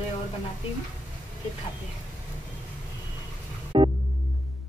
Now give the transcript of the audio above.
और बनाती हूँ, फिर खाते हैं।